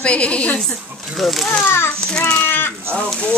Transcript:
Bees. Oh, boy.